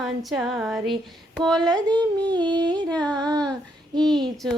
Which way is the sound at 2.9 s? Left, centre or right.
Centre.